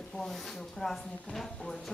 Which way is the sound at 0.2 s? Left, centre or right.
Centre.